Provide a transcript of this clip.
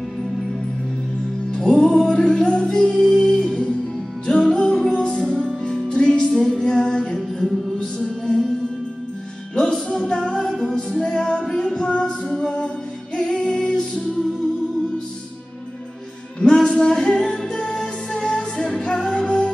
Por la Vía Dolorosa, triste de allá en Jerusalén, los soldados le abrían paso a Jesús. Mas la gente se acercaba.